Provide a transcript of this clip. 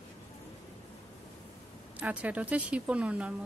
আচ্ছা, এটা হচ্ছে শিফন ওড়নার মধ্যে।